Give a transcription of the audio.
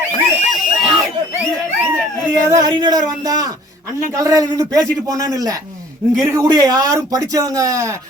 இது ஏதோ அரிநடர் வந்தான் அண்ணன் கல்லறையில நின்று பேசிட்டு போனான்னு இல்ல. இங்க இருக்கக்கூடிய யாரும் படிச்சவங்க.